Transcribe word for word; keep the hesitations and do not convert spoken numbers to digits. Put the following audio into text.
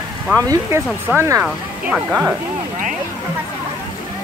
Mama, you can get some sun now. Oh my God. Right?